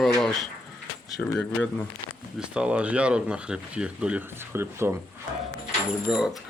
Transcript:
Аж, чи як видно, дістала аж ярок на хребті, долі хребтом. Зробила така.